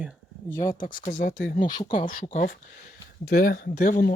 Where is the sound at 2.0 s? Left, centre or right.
Left.